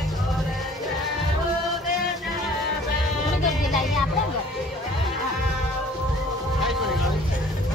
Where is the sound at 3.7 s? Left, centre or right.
Centre.